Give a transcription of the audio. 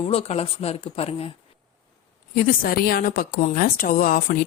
எவ்வளோ கலர்ஃபுல்லாக இருக்குது பாருங்கள். இது சரியான பக்குவங்க. ஸ்டவ்வை ஆஃப் பண்ணிட்டு.